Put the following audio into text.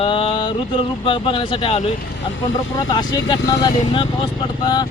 रुद्ररूप बघण्यासाठी आलोय. आणि पंढरपुरात अशी एक घटना झाली, न पाऊस पडता.